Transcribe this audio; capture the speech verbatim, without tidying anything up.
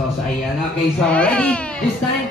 Ayan, okay, so ready? This time,